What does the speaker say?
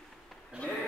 Canadian.